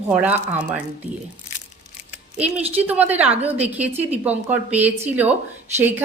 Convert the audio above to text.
ভরা আমন্ড দিয়ে। এই মিষ্টি তোমাদের আগেও দেখিয়েছি, দীপঙ্কর পেয়েছিল সেইখান।